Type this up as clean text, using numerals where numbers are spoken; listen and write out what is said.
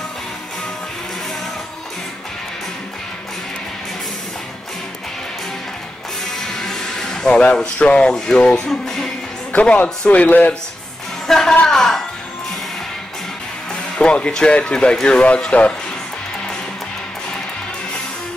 Oh, that was strong, Jules. Come on, sweet lips. Come on, get your attitude back. You're a rock star.